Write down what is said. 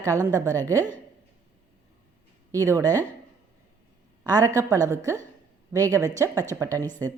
கலந்த பிறகு இதோட அரை கப் அளவுக்கு வேக வச்ச பச்சை பட்டாணி சேர்த்து.